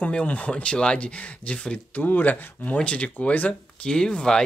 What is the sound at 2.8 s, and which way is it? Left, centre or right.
Speech, left.